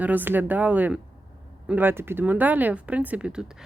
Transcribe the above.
Розглядали. Давайте підемо далі. В принципі, тут.